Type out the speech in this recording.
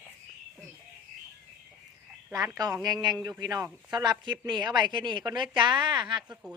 ร้านกองแงงๆอยู่พี่น้องสำหรับคลิปนี้เอาไว้แค่นี้ก็เนื้อจ้าหักสกู